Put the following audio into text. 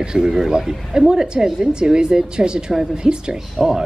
Actually, we're very lucky. And what it turns into is a treasure trove of history. Oh,